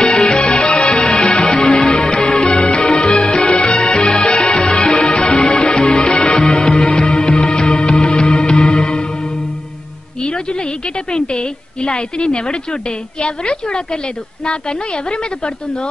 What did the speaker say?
ఈ రోజుల్లో ఈ గెటప్ ఏంటే? ఇలా అయితే నిన్నెవడు చూడ్డే. ఎవరూ చూడక్కర్లేదు, నా కన్ను ఎవరి మీద పడుతుందో.